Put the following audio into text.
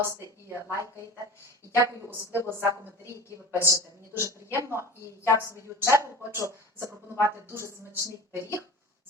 І лайкаєте. І дякую особливо за коментарі, які ви пишете. Мені дуже приємно, і я в свою чергу хочу запропонувати дуже смачний пиріг.